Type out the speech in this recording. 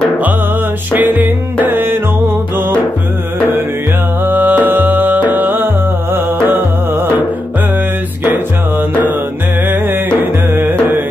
Aşk elinden oldu püryan, özge canı neyleyim?